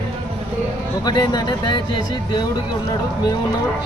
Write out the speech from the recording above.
ఒకటేంటంటే దయచేసి దేవుడికి ఉన్నాడు, మేమున్నాం.